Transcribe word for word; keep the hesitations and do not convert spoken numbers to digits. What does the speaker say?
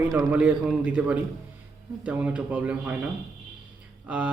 Normally এখন দিতে পারি, তেমন একটা প্রবলেম হয় না।